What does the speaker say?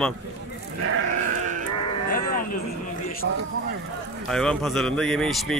Tamam. Nereden anlıyorsunuz bunun bir Hayvan pazarında yeme içme.